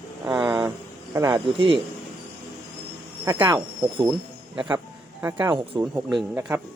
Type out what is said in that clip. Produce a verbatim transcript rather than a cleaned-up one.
อ่าขนาดอยู่ที่ ห้าเก้าหกศูนย์ นะครับ ห้าเก้าหกศูนย์หกหนึ่ง นะครับ